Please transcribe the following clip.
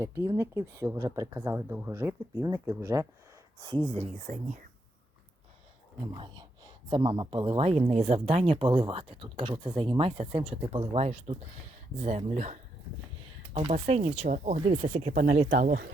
Півники, все, вже приказали довго жити, півники вже всі зрізані. Немає. Це мама поливає, в неї завдання поливати. Тут кажу, це займайся цим, що ти поливаєш тут землю. А в басейні вчора, о, дивіться, скільки поналітало.